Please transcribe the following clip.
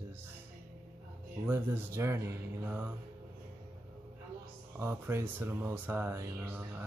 Just live this journey, you know. All praise to the Most High, you know.